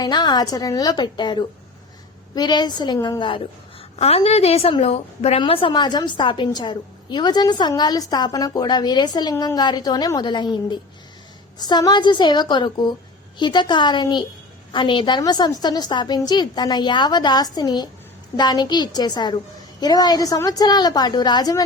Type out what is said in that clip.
ఆచరణలో పెట్టారు వీరేశలింగం గారు. ఆంధ్రదేశంలో బ్రహ్మ సమాజం స్థాపించారు. యువజన సంఘాల స్థాపన కూడా వీరేశలింగం గారితోనే మొదలయ్యింది. సమాజ సేవ కొరకు హితకారిణి అనే ధర్మ సంస్థను స్థాపించి తన యావదాస్తిని దానికి ఇచ్చేశారు. 25 సంవత్సరాల పాటు రాజమండ్రి.